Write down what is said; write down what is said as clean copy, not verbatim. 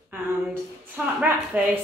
And wrap this.